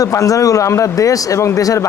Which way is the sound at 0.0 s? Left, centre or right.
Left.